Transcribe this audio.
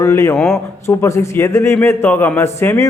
Super 6 எதுலேயுமே தோகாமல் semi.